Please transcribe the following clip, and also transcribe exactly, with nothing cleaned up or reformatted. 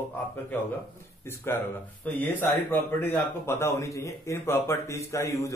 आपका क्या होगा, स्क्वायर होगा। तो ये सारी प्रॉपर्टीज आपको पता होनी चाहिए, इन प्रॉपर्टीज का यूज।